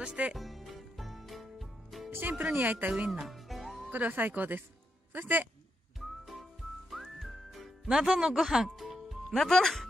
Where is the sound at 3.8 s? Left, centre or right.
Right.